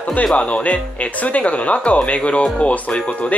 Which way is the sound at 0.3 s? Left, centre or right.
Left.